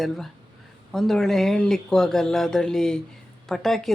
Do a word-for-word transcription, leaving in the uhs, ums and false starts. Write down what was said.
ಅಲ್ವಾ? ಒಂದು ವೇಳೆ ಹೇಳಲಿಕ್ಕೂ ಆಗಲ್ಲ, ಅದರಲ್ಲಿ ಪಟಾಕಿ.